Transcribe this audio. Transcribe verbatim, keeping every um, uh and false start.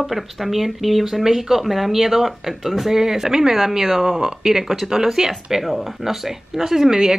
Pero pues también vivimos en México, me da miedo, entonces también me da miedo ir en coche todos los días, pero no sé, no sé si me di